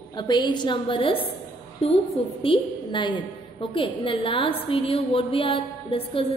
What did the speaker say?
Page number is 259. Okay, in the last video what we are discussing.